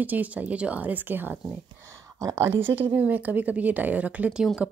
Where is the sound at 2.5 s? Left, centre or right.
Right.